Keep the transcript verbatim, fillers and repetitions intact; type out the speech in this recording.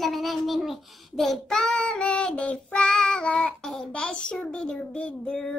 Des pommes, des poires et des choubidoubidou.